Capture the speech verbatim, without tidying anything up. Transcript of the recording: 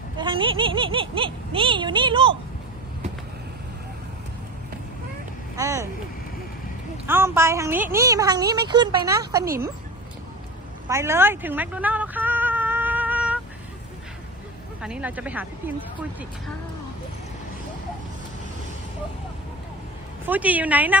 ไปทางนี้นี่นี่นี่นี่นี่อยู่นี่ลูก เออ อ้อมไปทางนี้นี่มาทางนี้ไม่ขึ้นไปนะ สนิม ไปเลยถึงแมคโดนัลล์แล้วค่ะ ตอนนี้เราจะไปหาพี่พิมพ์ที่ฟูจิค่ะ ฟูจิอยู่ไหนนะ